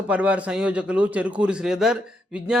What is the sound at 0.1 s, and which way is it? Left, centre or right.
A man's voice, centre.